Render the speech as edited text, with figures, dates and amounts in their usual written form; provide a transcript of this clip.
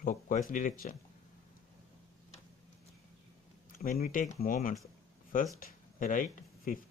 clockwise direction. When we take moments, first I write 50.